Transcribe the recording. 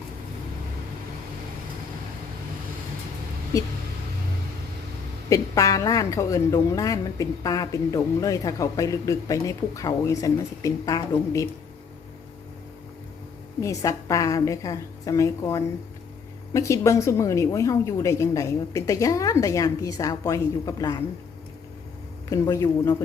เป็นป่าล้านเขาเอิ้นดงล้านมันเป็นป่าเป็นดงเลย ถ้าเขาไปลึกๆไปในภูเขาอย่างสันมันสิเป็นป่าดงดิบ มีสัตว์ป่าเลยค่ะ สมัยก่อน มาคิดเบิ่งซุมื้อนี่โอ้ยเฮาอยู่ได้จังไดวะเป็นตาย้านตาย้านพี่สาวปล่อยให้อยู่กับหลาน เพิ่นบ่อยู่เนาะ